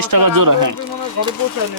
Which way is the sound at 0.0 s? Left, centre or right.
Right.